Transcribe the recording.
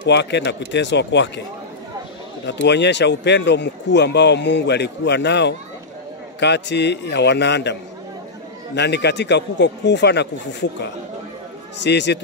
Kwake na kuteswa kwake kunatuonyesha upendo mkuu ambao Mungu alikuwa nao kati ya wanadamu, na ni katika kuko kufa na kufufuka sisi.